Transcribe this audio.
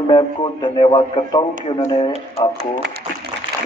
Ma'am को धन्यवाद करता हूं कि उन्होंने आपको।